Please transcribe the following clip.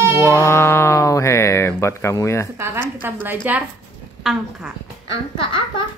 Wow, hebat kamu ya. Sekarang kita belajar angka. Angka apa?